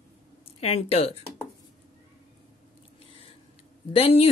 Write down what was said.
Enter. Then you